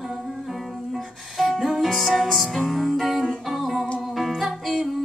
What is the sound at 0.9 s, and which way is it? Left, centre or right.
Music, centre.